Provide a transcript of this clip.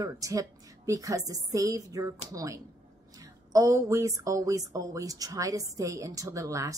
Tip, because to save your coin, always, always, always try to stay until the last.